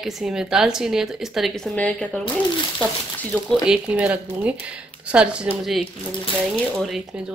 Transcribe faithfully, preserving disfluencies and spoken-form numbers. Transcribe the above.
किसी में दालचीनी है। तो इस तरीके से मैं क्या करूँगी, सब चीज़ों को एक ही में रख दूँगी, तो सारी चीज़ें मुझे एक ही में मिल जाएंगी। और एक में जो।